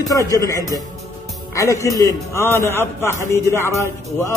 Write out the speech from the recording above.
تترجى من عنده؟ على كل أنا ابقى حميد الأعرج.